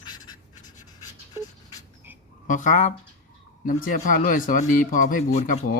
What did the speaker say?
พ่อครับ น้ำเชี่ยผ้ารวยสวัสดีพ่อไพบูลย์ครับผม